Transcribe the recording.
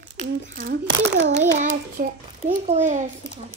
嗯，糖，这个我也爱吃，这个我也爱吃糖。